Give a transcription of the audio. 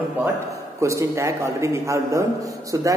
Part question tag already we have learned. So that.